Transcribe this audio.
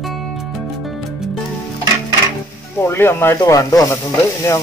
ഉള്ളി നന്നായിട്ട് വഴണ്ട് വന്നിട്ടുണ്ട്. ഇനി